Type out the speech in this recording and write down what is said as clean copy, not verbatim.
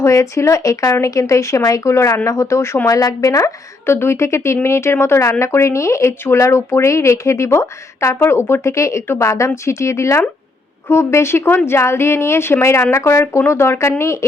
হয়েছিল, এই কারণে কিন্তু এই সেমাইগুলো রান্না হতেও সময় লাগবে না। তো 2 থেকে 3 মিনিটের মতো রান্না করে নিয়ে এই চুলার উপরেই রেখে দিব। তারপর উপর থেকে একটু বাদাম ছিটিয়ে দিলাম। খুব বেশিক্ষণ জাল দিয়ে নিয়ে সেমাই রান্না করার কোনো দরকার নেই।